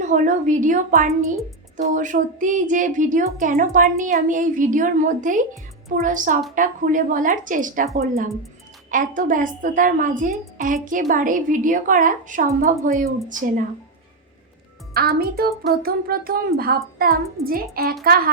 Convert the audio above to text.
হলো ভিডিও পাননি, তো সত্যিই যে ভিডিও কেন পাননি আমি এই ভিডিওর মধ্যেই পুরো সবটা খুলে বলার চেষ্টা করলাম। এত ব্যস্ততার মাঝে একেবারেই ভিডিও করা সম্ভব হয়ে উঠছে না। আমি তো প্রথম প্রথম ভাবতাম যে একা।